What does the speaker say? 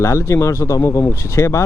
લાલચી માણસો તો અમુક અમુક છે.